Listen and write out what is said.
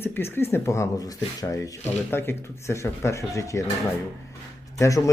Принципі, скрізь непогано зустрічають, але так як тут, це ще вперше в житті, я не знаю. Те, що ми